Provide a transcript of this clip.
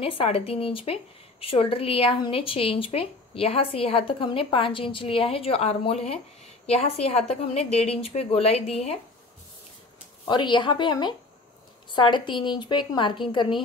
3.5 inch पे shoulder लिया हमने 6 इंच पे। यहाँ से यहाँ तक हमने 5 इंच लिया है जो आर्मोल है। यहाँ से यहाँ तक हमने 1.5 इंच पे गोलाई दी है और यहाँ पे हमें 3.5 इंच पे एक मार्किंग करनी है।